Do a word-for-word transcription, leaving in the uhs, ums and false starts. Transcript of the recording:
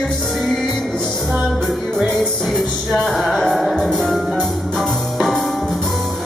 You've seen the sun, but you ain't seen it shine.